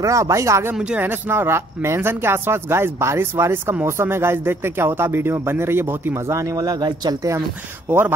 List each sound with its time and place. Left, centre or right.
0.0 s speech: right
0.9 s speech: right